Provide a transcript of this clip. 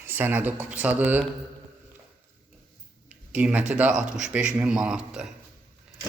Sənədi kupçadır. Qiyməti də 65 min manatdır.